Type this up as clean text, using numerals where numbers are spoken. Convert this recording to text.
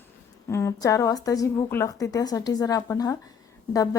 4 वाजता जी भूक लागते त्यासाठी जर आपण हा डब्या.